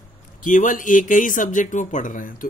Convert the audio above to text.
केवल एक ही सब्जेक्ट वो पढ़ रहे हैं। तो।